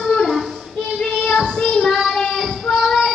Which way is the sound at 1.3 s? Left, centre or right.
Centre.